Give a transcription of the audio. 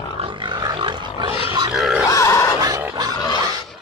(no speech)